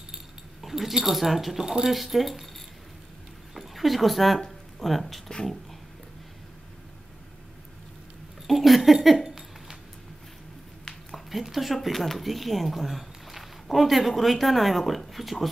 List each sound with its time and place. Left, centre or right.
0.1 s speech: centre
3.5 s speech: centre
5.3 s beatboxing: centre
8.5 s a sound: centre
10.9 s a sound: centre
11.2 s speech: centre